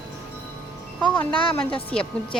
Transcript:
เพราะ Honda มันจะเสียบกุญแจ